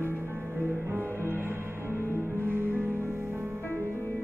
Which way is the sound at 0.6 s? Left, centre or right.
Right.